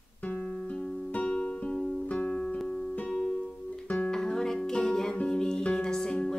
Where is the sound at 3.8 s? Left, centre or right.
Left.